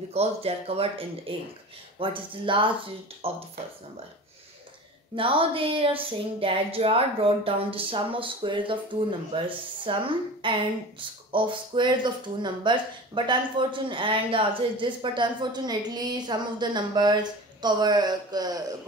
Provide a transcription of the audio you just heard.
Because they are covered in the ink. What is the last digit of the first number? Now they are saying that Gerard wrote down the sum of squares of two numbers, sum and of squares of two numbers, but unfortunately, and the answer is this, but unfortunately some of the numbers got